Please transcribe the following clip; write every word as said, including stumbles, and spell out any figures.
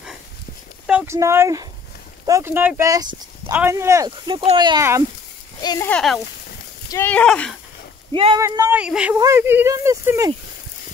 Dogs know. Dogs know best. And look, look where I am. In hell. Gia, you're a nightmare. Why have you done this to me?